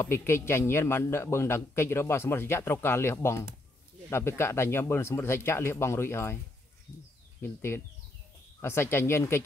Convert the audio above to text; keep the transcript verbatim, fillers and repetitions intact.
ពីកិច្ចញាណបានបឹងដល់កិច្ចរបស់សមុទ្រសច្ចៈត្រូវការលះបង់ដល់ពីកតញ្ញាបឹងសមុទ្រសច្ចៈលះបង់រួចហើយមានទៀតសច្ចញាណកិច្ច។